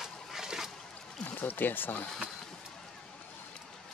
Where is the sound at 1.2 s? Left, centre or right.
Left.